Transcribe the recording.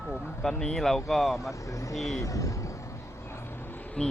ผมตอนนี้เราก็มาถึงที่ นี่